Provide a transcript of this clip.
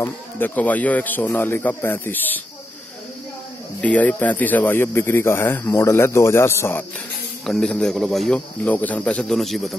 देखो भाइयों, एक सोनालिका 35 DI 35 है भाइयों, बिक्री का है, मॉडल है 2007। कंडीशन देख लो भाइयों, लोकेशन पैसे दोनों चीज बता।